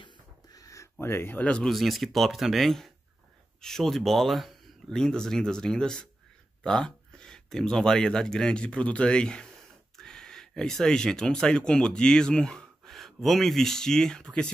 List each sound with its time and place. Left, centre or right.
0.5 s a sound: left
0.9 s speech: left
1.4 s speech: centre
1.7 s speech: centre